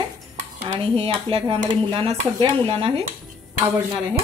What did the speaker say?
आणि हे आपल्या घरामध्ये मुलांना, सगळ्या मुलांना हे आवडणार आहे.